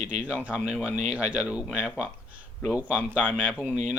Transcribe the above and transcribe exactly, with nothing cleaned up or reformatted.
ที่ต้องทำในวันนี้ใครจะรู้แม้ความรู้ความตายแม้พรุ่งนี้